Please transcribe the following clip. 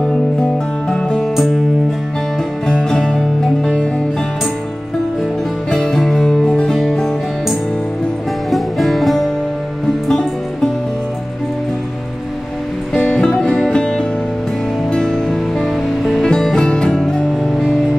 (no speech)